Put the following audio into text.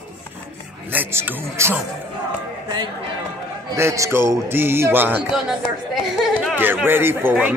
Let's go Trump. Let's go DY. You don't understand. Get ready for a